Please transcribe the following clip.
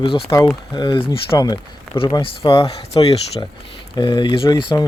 Został zniszczony. Proszę Państwa, co jeszcze? Jeżeli są